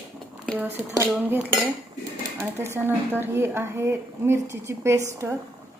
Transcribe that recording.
व्यवस्थित हलवून घेतले आणि त्याच्यानंतर ही आहे मिरचीची पेस्ट.